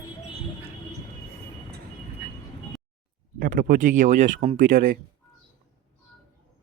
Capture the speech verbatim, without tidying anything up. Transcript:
આપણે પહોંચી ગયા ઓજસ કોમ્પ્યુટરે.